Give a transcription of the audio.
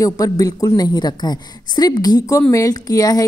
ऊपर बिल्कुल नहीं रखा है, सिर्फ घी को मेल्ट किया है।